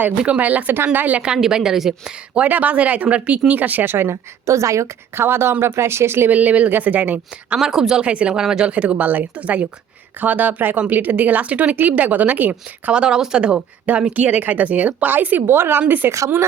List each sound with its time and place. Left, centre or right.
0.3 s speech: right
1.4 s speech: centre
2.4 s speech: right
3.9 s a woman's voice: right
4.4 s a woman's voice: right
5.2 s speech: right
6.3 s speech: right
7.6 s speech: centre
8.0 s speech: right
8.3 s speech: centre
8.7 s speech: right
12.9 s speech: centre
14.0 s speech: right
15.4 s a woman's voice: right